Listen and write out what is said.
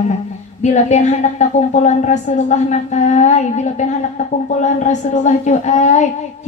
Bila pian handak takumpul lawan Rasulullah nak ai, bila pian handak takumpul lawan Rasulullah cu ai.